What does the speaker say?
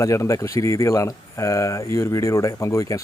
ചേട്ടന്റെ കൃഷി രീതികളാണ് ഈ ഒരു വീഡിയോയിലൂടെ പങ്കുവയ്ക്കാൻ.